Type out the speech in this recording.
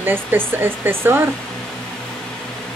Espesor.